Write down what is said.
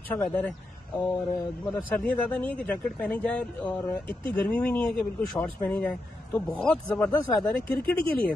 अच्छा वेदर है और मतलब सर्दियाँ ज़्यादा नहीं है कि जैकेट पहनी जाए और इतनी गर्मी भी नहीं है कि बिल्कुल शॉर्ट्स पहनी जाए, तो बहुत ज़बरदस्त वेदर है क्रिकेट के लिए।